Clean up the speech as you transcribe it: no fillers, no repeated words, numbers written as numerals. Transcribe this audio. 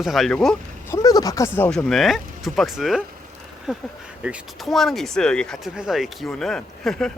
가려고? 선배도 박카스 사오셨네. 두 박스. 역시 또 통하는 게 있어요. 이게 같은 회사의 기운은.